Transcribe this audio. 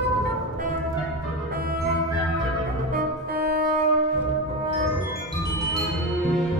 (no speech)